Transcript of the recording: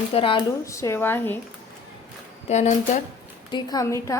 नंतर आलू शेव आहे, त्यानंतर तिखा मिठा.